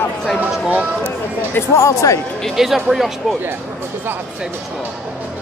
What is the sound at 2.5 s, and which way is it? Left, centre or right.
Speech, centre.